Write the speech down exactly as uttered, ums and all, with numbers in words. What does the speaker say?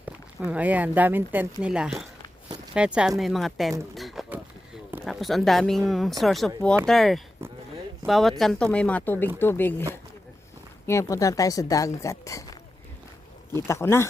Oh, ayan, daming tent nila. Kahit saan may mga tent. Tapos ang daming source of water. Bawat kanto may mga tubig-tubig. Ngayon, punta tayo sa dagat. Kita ko na.